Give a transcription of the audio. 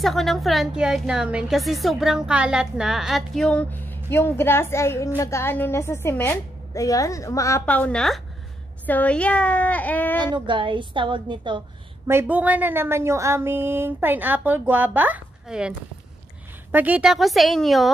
Ako ng front yard namin kasi sobrang kalat na at yung grass ay nag-aano na sa cement. Ayan, umaapaw na. So yeah, and ano guys, tawag nito. May bunga na naman yung aming pineapple guava. Ayan. Pakita ko sa inyo.